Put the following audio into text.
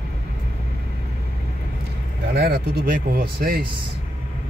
Galera, tudo bem com vocês?